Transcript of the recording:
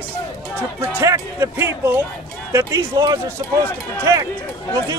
To protect the people that these laws are supposed to protect will do.